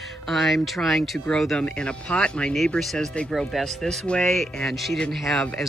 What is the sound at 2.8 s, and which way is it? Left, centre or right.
Speech, centre.